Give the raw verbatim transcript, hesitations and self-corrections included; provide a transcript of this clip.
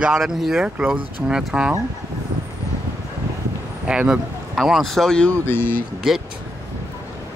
Garden here, close to Chinatown. And uh, I want to show you the gate.